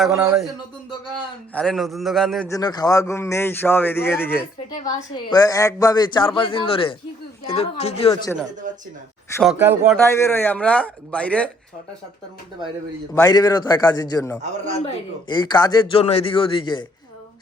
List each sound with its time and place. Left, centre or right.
0.0 s speech: centre
2.5 s a man's voice: centre
9.4 s speech: centre
10.0 s speech: centre
13.2 s speech: centre
14.4 s speech: right
15.3 s a man's voice: centre